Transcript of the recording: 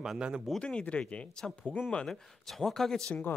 만나는 모든 이들에게 참 복음만을 정확하게 증거하는.